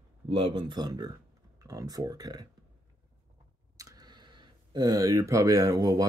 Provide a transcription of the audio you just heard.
Love and Thunder on 4K. You're probably well, why